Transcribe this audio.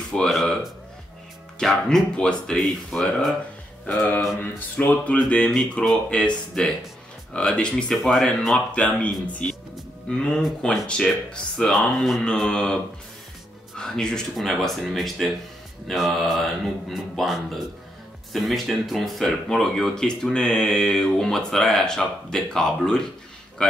Fără, chiar nu poți trăi fără slotul de micro SD. Deci mi se pare noaptea minții. Nu concep să am un, nici nu știu cum naiba se numește, nu bundle, se numește într-un fel. Mă rog, e o chestiune, o mățăraie așa de cabluri, care